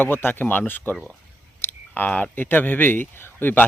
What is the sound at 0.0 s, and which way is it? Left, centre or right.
Speech, left.